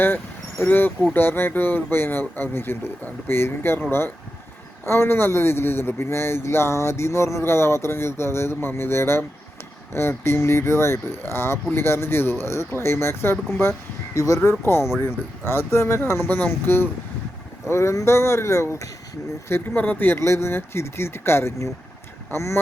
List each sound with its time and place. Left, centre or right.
0.6 s speech: left
19.7 s speech: left